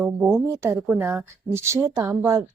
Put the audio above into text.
భూమి తరపున నిశ్చయ.